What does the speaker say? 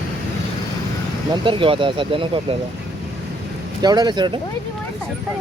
नंतर घेऊ आता, सध्या नको आपल्याला. केवढ्याला शर्ट?